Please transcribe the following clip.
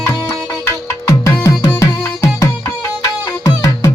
(no speech)